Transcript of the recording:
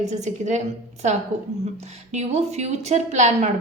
ಕೆಲಸ ಸಿಕ್ಕಿದ್ರೆ ಸಾಕು. ನೀವು ಫ್ಯೂಚರ್ ಪ್ಲ್ಯಾನ್ ಮಾಡಬೇಕು.